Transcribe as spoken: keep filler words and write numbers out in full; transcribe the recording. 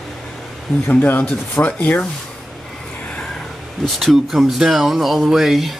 You come down to the front here. This tube comes down all the way.